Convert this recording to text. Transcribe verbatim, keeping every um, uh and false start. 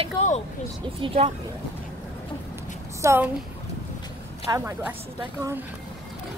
Go, because if you drop it. So, I have my glasses back on.